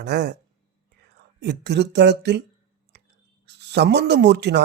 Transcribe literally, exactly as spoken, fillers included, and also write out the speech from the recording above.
இத்திருத்தலத்தில் Sambandamurthy.